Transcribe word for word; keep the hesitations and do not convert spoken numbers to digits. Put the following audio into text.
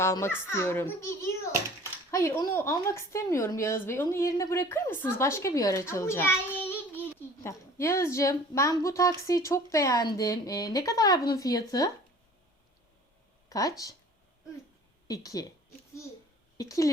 Almak istiyorum. Bu gidiyor. Hayır, onu almak istemiyorum Yağız Bey. Onu yerine bırakır mısınız? Başka bir araç Ama alacağım. yerleri gidiyor. Tamam. Yağız'cığım, ben bu taksiyi çok beğendim. Ee, ne kadar bunun fiyatı? Kaç? Üç. İki. İki. İki.